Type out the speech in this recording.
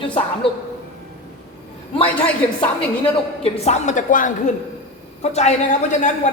0.3 ลูก ไม่ใช่เขียนซ้ำอย่างนี้นะลูก เขียนซ้ำมันจะกว้างขึ้น เข้าใจนะครับ เพราะฉะนั้นวัน